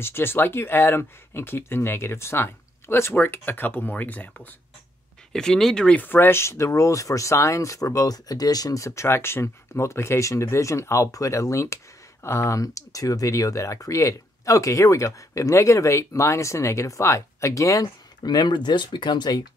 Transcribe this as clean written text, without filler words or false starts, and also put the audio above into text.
It's just like you add them and keep the negative sign. Let's work a couple more examples. If you need to refresh the rules for signs for both addition, subtraction, multiplication, division, I'll put a link to a video that I created. Okay, here we go. We have negative 8 minus a negative 5. Again, remember this becomes a